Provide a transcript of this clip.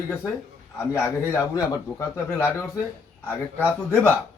গেছে, আমি আগের এই লাভ আমার দোকান তো আপনি লাটে উঠছে, আগেরটা তো দেবা।